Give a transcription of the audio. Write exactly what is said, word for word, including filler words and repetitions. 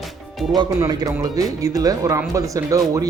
உருவாக்கணும்னு நினைக்கிறவங்களுக்கு இதில் ஒரு ஐம்பது சென்டோ ஒரு.